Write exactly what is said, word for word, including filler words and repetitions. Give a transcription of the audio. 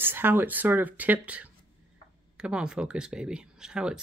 How it's sort of tipped. Come on, focus, baby. How it's